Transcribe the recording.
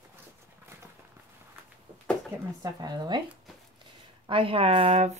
Let's get my stuff out of the way. I have